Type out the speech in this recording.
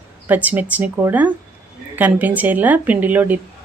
పచ్చిమిర్చిని కూడా కనిపించేలా పిండిలో డిప్.